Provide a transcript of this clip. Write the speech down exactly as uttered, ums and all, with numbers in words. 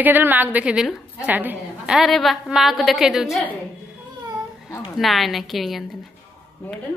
ଦେଖେଇଦେଲୁ, ମାକୁ ଦେଖେଇଦେଲୁ ଶାଢ଼ୀ। ଆରେ ବା, ମାକୁ ଦେଖେଇ ଦଉଛି। ନାଇଁ ନାଇଁ, କିଣିକି ଆଣିଥିଲା।